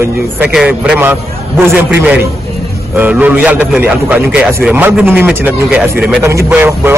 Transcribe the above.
Ñu fekkee vraiment besoin primaire yi, loolu Yàlla def na ni en tout cas ñu ngi koy assuré, malgré nu muy métti nag ñu ngi koy assuré. Mais tamit nit booy wax.